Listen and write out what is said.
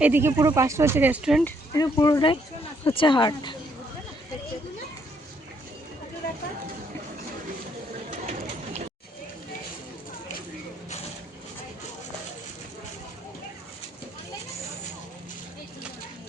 এদিকে পুরো পাশটা হচ্ছে রেস্টুরেন্ট, এটা পুরোটাই হচ্ছে হাট।